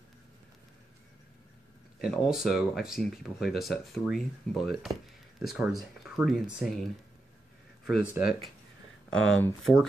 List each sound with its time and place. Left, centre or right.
2.0 s speech: centre